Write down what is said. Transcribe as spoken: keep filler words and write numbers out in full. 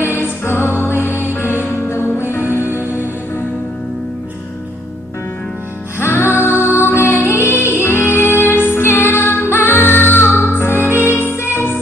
Is blowing in the wind. How many years can a mountain exist?